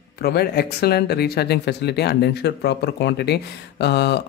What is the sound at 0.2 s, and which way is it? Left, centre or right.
Speech, left.